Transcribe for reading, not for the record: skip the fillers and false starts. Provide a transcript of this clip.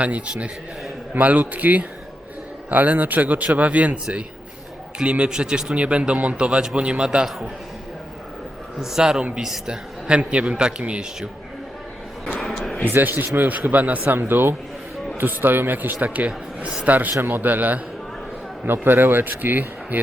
Mechanicznych. Malutki, ale no czego trzeba więcej. Klimy przecież tu nie będą montować, bo nie ma dachu. Zarąbiste. Chętnie bym takim jeździł. I zeszliśmy już chyba na sam dół. Tu stoją jakieś takie starsze modele. No perełeczki.